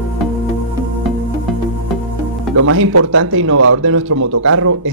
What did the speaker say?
Lo más importante e innovador de nuestro motocarro es